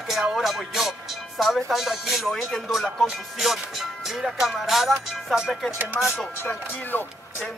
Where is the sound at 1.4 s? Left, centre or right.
Centre.